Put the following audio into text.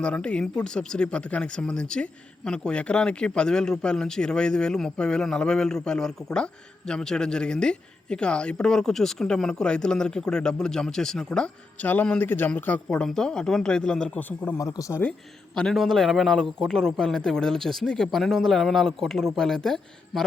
అంటే input subsidy పథకానికి సంబంధించి మనకు ఎకరానికి 10,000 రూపాయల నుంచి 25,000, 30,000, 40,000 రూపాయల వరకు కూడా జమ చేయడం జరిగింది. ఇక ఇప్పటి వరకు చూసుకుంటే మనకు రైతులందరికీ కూడా డబ్బులు జమ చేసినా కూడా చాలామందికి జమ కాకపోవడంతో అటువంటి రైతులందరి కోసం కూడా మరొకసారి 1284 కోట్ల రూపాయలనైతే విడుదల చేసింది. ఇక 1284 కోట్ల రూపాయలు అయితే.